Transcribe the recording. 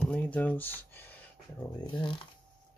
Don't need those. They're already there.